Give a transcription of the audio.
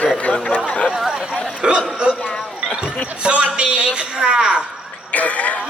สวัสดีค่ะ